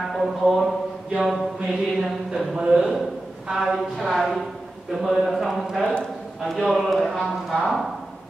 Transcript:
បងប្អូនយកមេរៀនហ្នឹងទៅមើលហើយឆ្លើយទៅមើលនៅក្នុងហ្នឹងទៅឲ្យយល់ឲ្យអស់មក។